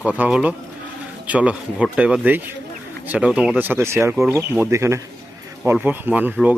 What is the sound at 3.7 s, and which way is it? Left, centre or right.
Speech, right.